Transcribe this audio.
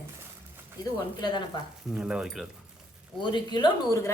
இது 1 கிலோ தானேப்பா? எல்லாம் 1 கிலோ தான். 1 கிலோ 100 கிராம்.